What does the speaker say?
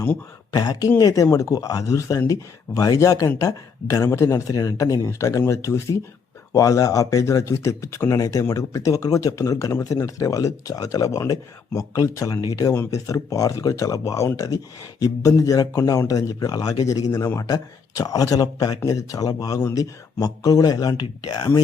Packing అయితే మటుకు అదుర్స్ అండి. వైజాగ్ అంట గణపతి నర్సరీ అంట. నేను ఇన్స్టాగ్రామ్లో చూసి వాళ్ళ ఆ పేజ్ ద్వారా చూసి తెప్పించుకున్నాను. అయితే మటుకు ప్రతి ఒక్కరు కూడా చెప్తున్నారు గణపతి నర్సరీ వాళ్ళు చాలా చాలా బాగుంటాయి, మొక్కలు చాలా నీట్గా పంపిస్తారు, పార్సల్ కూడా చాలా బాగుంటుంది, ఇబ్బంది జరగకుండా ఉంటుందని చెప్పి అలాగే జరిగిందన్నమాట. చాలా చాలా ప్యాకింగ్ అయితే చాలా బాగుంది. మొక్కలు కూడా ఎలాంటి డ్యామేజ్.